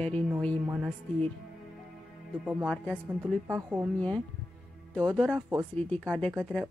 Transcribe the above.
Noii mănăstiri. După moartea Sfântului Pahomie, Teodor a fost ridicat de către